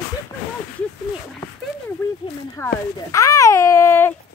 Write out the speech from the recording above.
If you can wait just a minute, stand there with him and hold it. Hey!